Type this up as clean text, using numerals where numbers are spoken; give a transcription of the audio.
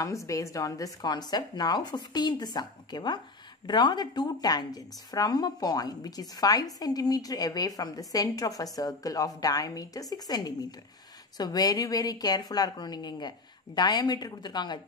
Sums based on this concept. Now 15th sum, okay வா? Draw the two tangents from a point which is 5 cm away from the center of a circle of diameter 6 cm. So very very careful இருக்கணும் நீங்க. இங்க diameter கொடுத்துருக்காங்க.